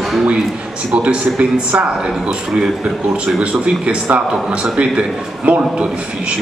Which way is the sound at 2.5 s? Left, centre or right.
Centre.